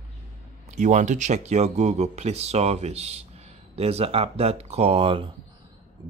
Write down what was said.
You want to check your Google Play service. There's an app that called